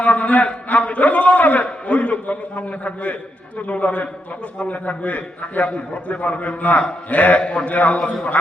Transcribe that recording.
নেন, আপনি যত দৌড়াবেন ওই লোক তত সামনে থাকবে, যত দৌড়াবেন তত সামনে থাকবে, তাকে আপনি ধরতে পারবেন না। এক পর্যায়ে আল্লাহ।